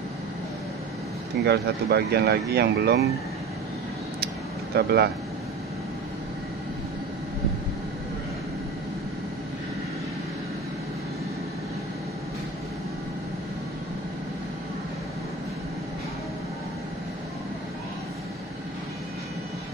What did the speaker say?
Tinggal satu bagian lagi yang belum kita belah.